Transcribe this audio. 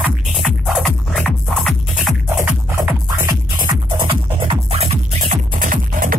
(no speech)